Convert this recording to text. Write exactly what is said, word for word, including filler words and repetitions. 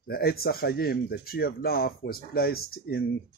The Eitz HaChaim, the tree of life, was placed in